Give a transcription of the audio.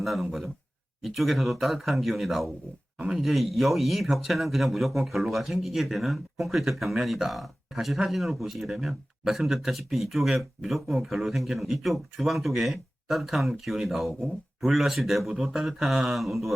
나는 거죠. 이쪽에서도 따뜻한 기운이 나오고 하면 이제 이 벽체는 그냥 무조건 결로가 생기게 되는 콘크리트 벽면이다. 다시 사진으로 보시게 되면 말씀드렸다시피 이쪽에 무조건 결로 생기는, 이쪽 주방 쪽에 따뜻한 기운이 나오고 보일러실 내부도 따뜻한 온도가.